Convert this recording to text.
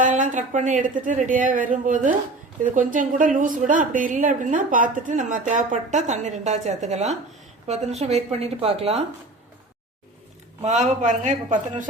எல்லாம் கட் பண்ணி எடுத்துகிட்டு ரெடியாக வரும்போது இது கொஞ்சம் கூட லூஸ் விடும். அப்படி இல்லை அப்படின்னா பார்த்துட்டு நம்ம தேவைப்பட்டால் தண்ணி ரெண்டாக சேர்த்துக்கலாம். 10 நிமிஷம் வெயிட் பண்ணிவிட்டு பார்க்கலாம். மாவு பாருங்கள், இப்போ 10 நிமிஷம்.